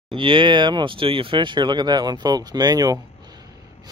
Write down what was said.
Yeah, I'm gonna steal your fish here. Look at that one, folks. Manual.